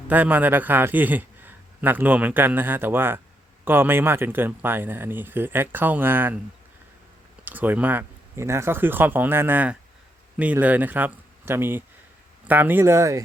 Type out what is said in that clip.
ได้มาในราคาที่ หนักหน่วงเหมือนกันนะฮะ แต่ว่าก็ไม่มากจนเกินไปนะ อันนี้คือแอคเข้างาน สวยมาก นี่นะก็คือคอมของนานา นี่เลยนะครับ จะมี ตามนี้เลย